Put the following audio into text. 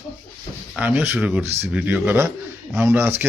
আমিও শুরু করতেছি ভিডিও করা। আমরা আজকে।